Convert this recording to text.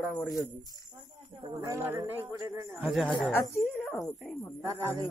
ମରିଯାଉଛି। ହାଜେ, ହାଜେ।